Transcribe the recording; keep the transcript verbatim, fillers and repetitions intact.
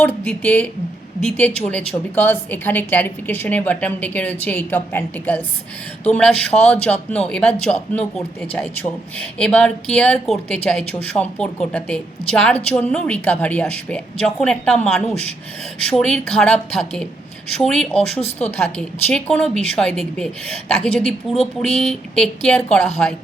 দিতে দিতে চলেছো, because এখানে ক্ল্যারিফিকেশনে বটম ডেকে রয়েছে eight of pentacles. তোমরা সযত্ন, এবার যত্ন করতে চাইছো, এবার কেয়ার করতে চাইছো সম্পর্কটাতে, যার জন্য রিকাভারি আসবে। যখন একটা মানুষ শরীর খারাপ থাকে, শরীর অসুস্থ থাকে, যে কোনো বিষয় দেখবে, তাকে যদি পুরোপুরি টেক কেয়ার করা হয়।